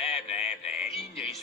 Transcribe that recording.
Bla bla bla.